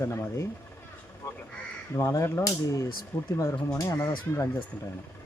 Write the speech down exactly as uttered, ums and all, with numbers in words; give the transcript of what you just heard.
అన్న మాది. ఓకే అన్న. ఇది ఆళ్లగడ్డలో ఇది స్ఫూర్తి మదర్ హోమ్ అని అనాథాశ్రమం రన్ చేస్తుంటాను.